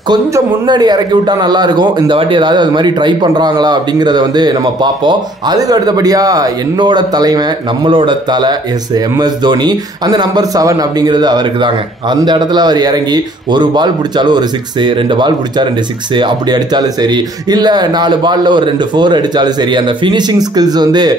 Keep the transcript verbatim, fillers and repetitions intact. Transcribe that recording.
கொஞ்சம் முன்னாடி இறக்கி விட்டா நல்லா இருக்கும். இந்த வாட்டி ஏதாவது அது மாதிரி ட்ரை பண்றாங்களா அப்படிங்கிறத வந்து நம்ம பார்ப்போம். அதுக்கு அடுத்தபடியா என்னோட தலைவன், நம்மளோட தலை S M S Dhoni, அந்த நம்பர் செவன் அப்படிங்கிறது அவருக்கு தாங்க. அந்த இடத்துல அவர் இறங்கி ஒரு பால் பிடிச்சாலும் ஒரு சிக்ஸு, ரெண்டு பால் பிடிச்சா ரெண்டு சிக்ஸு, அப்படி அடித்தாலும் சரி, இல்லை நாலு பால்ல ஒரு ரெண்டு ஃபோர் அடித்தாலும் சரி, அந்த ஃபினிஷிங் ஸ்கில்ஸ் வந்து.